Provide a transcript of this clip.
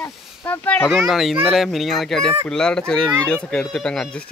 അതുകൊണ്ടാണ് ഇന്നലെ മിനിങ്ങാന്നൊക്കെ ആയിട്ട് ഞാൻ പിള്ളേരുടെ ചെറിയ വീഡിയോസൊക്കെ എടുത്തിട്ട് അങ്ങ് അഡ്ജസ്റ്റ്.